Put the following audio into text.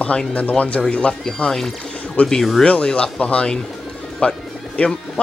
behind, and then the ones that were left behind would be really left behind. But it